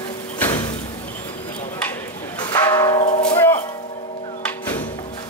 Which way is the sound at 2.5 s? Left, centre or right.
Centre.